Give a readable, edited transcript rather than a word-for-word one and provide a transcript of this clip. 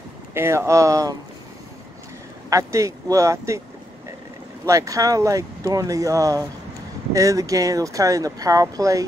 And I think, like kind of like during the end of the game, it was kind of in the power play.